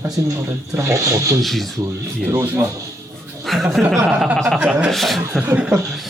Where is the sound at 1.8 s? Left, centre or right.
Right.